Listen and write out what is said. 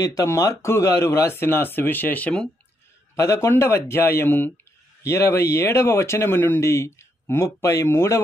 పునీత మార్కు గారు వ్రాసిన సువిశేషము 11వ అధ్యాయము 27వ వచనము నుండి 33వ.